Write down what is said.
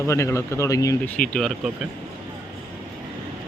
പണികളൊക്കെ തുടങ്ങിയിട്ടുണ്ട്, ഷീറ്റ് വർക്കൊക്കെ.